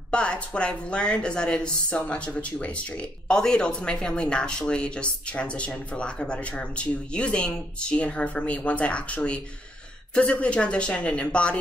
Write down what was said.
But what I've learned is that it is so much of a two-way street. All the adults in my family naturally just transitioned, for lack of a better term, to using she and her for me once I actually physically transitioned and embodied.